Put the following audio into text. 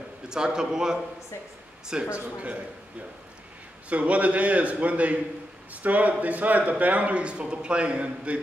It's October what? 6th. 6th, okay, yeah. So what it is, when they decide the boundaries for the plan, they